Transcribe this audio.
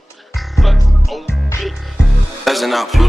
Sucks on dick. Spazzing out Pluto.